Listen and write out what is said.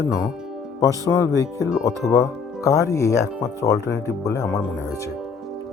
জন্য personal vehicle অথবা কারই একমাত্র অল্টারনেটিভ বলে আমার মনে হয়েছে।